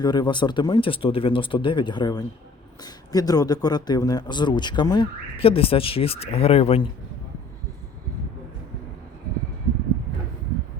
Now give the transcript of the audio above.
Кольори в асортименті 199 гривень. Відро декоративне з ручками 56 гривень.